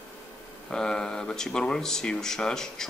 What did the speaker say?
Ба чӣ баробар? 36.